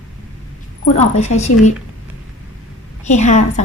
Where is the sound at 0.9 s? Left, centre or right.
Centre.